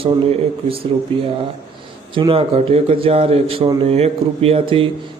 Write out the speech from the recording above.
121 રૂપિયા. જુનાગઢ 1101 રૂપિયાથી.